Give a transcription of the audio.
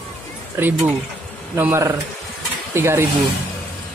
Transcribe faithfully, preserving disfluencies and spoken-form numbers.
Ribu, nomor tiga ribu.